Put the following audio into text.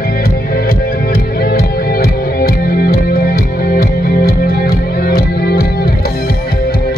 (no speech)